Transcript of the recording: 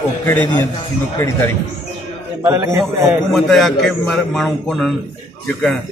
اهو ڪهڙي ڏينهن تي ٿيندو، ڪهڙي تاريخ؟ حڪومت جا ڪي به ماڻهو ڪونهن جيڪي.